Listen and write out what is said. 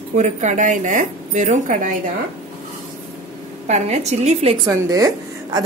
ஒரு கடாயில், வெறும் கடாய் தான் பாருங்க, சில்லி ஃப்ளேக்ஸ் வந்து.